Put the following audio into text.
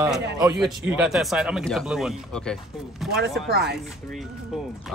Oh, you got that side. I'm going to get the blue one. Okay. What a surprise. 1, 2, 3, boom.